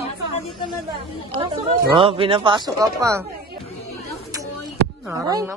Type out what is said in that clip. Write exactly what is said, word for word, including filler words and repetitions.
Oh, pinapasok ka pa. Narang.